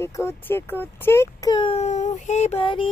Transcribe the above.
Tickle, tickle, tickle. Hey, buddy.